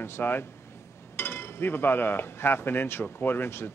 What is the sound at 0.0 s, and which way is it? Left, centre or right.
A man's voice, left.